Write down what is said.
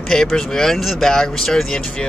Papers, we went into the back, we started the interview.